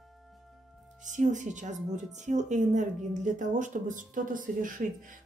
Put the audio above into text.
Сил сейчас будет, сил и энергии для того, чтобы что-то совершить.